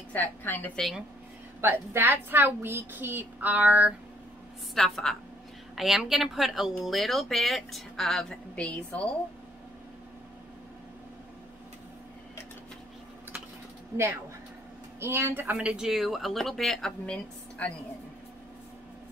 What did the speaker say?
That kind of thing. But that's how we keep our stuff up. I am going to put a little bit of basil. Now, and I'm going to do a little bit of minced onion.